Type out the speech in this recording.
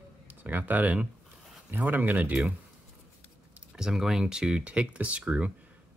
So I got that in. Now what I'm gonna do is I'm going to take the screw.